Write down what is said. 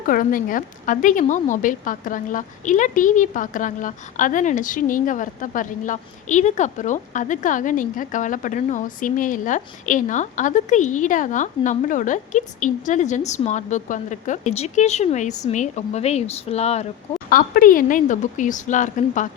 குழந்தைங்க அதிகமாக மொபைல் பார்க்குறாங்களா, இல்லை டிவி பார்க்குறாங்களா, அதை நினச்சி நீங்கள் வருத்தப்படுறீங்களா? இதுக்கப்புறம் அதுக்காக நீங்கள் கவலைப்படணும்னு அவசியமே இல்லை. ஏன்னா அதுக்கு ஈடாக தான் நம்மளோட kids intelligence smart book வந்திருக்கு. எஜுகேஷன் வைஸுமே ரொம்பவே யூஸ்ஃபுல்லாக இருக்கும். அப்படி என்ன இந்த புக் யூஸ்ஃபுல்லாக இருக்குன்னு பார்க்கலாம்.